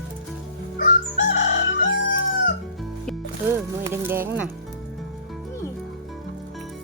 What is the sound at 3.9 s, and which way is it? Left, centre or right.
Speech, centre.